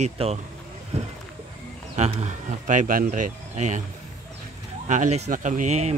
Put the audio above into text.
Dito. 500. Ayan. Aalis na kami.